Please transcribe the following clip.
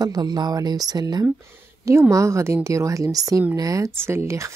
صلى الله عليه وسلم. اليوم غادي نديرو هاد المسيمنات اللي.